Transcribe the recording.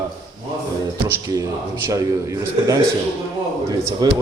Трошки вивчаю юриспруденцію. Дивіться, ви.